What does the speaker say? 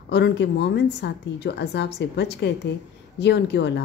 और उनके मोमिन साथी जो अज़ाब से बच गए थे, ये उनकी औलाद।